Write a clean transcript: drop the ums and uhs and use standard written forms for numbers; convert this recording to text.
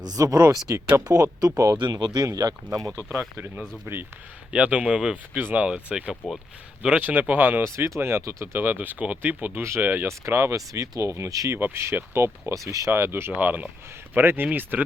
Зубровський капот, тупо один в один, як на мототракторі на зубрі. Я думаю, ви впізнали цей капот. До речі, непогане освітлення, тут ледовського типу, дуже яскраве світло вночі, вообще топ, освіщає дуже гарно. Передній міст.